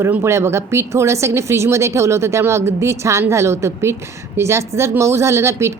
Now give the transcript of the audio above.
पुरणपोळ्या बघा, पीठ थोडंसं की फ्रीजमध्ये ठेवलं होतं, त्यामुळे अगदी छान झालं होतं पीठ. म्हणजे जास्त जर मऊ झालं ना पीठ.